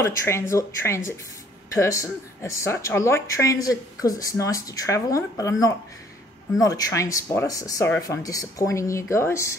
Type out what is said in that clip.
A transit person as such. I like transit because it's nice to travel on it, but I'm not a Trainspotter, so sorry if I'm disappointing you guys.